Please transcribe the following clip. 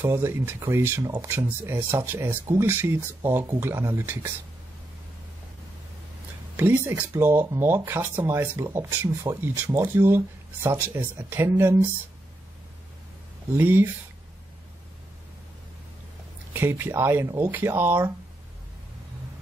Further integration options such as Google Sheets or Google Analytics. Please explore more customizable options for each module, such as attendance, leave, KPI and OKR.